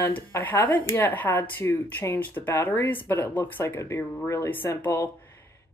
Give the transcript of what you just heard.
I haven't yet had to change the batteries, but it looks like it would be really simple.